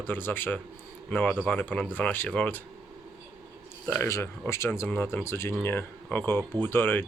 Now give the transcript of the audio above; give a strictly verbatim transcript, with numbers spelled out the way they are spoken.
Zawsze naładowany ponad dwanaście woltów. Także oszczędzam na tym codziennie około półtorej.